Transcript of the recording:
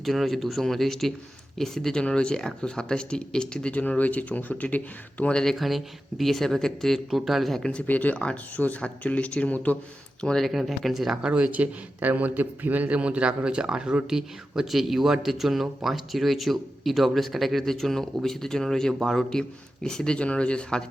জন্য রয়েছে 229টি, এসসিদের জন্য রয়েছে 127টি, এসটিদের জন্য রয়েছে 64টি। তোমাদের এখানে বিএসএফের ক্ষেত্রে টোটাল ভ্যাকেন্সি পেয়ে যাচ্ছে 847টির মতো তোমাদের এখানে ভ্যাকেন্সি রাখা রয়েছে। তার মধ্যে ফিমেলদের মধ্যে রাখা রয়েছে 18টি হচ্ছে ইউআরদের জন্য, 5টি রয়েছে ইডব্লিউএস ক্যাটাগরিদের জন্য, ওবিসিদের জন্য রয়েছে 12টি, এসসিদের জন্য রয়েছে 7।